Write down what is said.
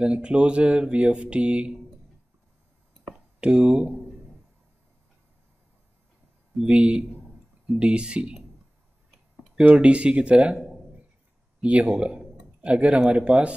Then closer V of t to VDC, pure DC की तरह ये होगा अगर हमारे पास।